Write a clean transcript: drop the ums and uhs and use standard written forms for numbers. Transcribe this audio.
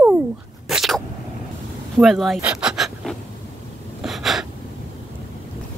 Red light.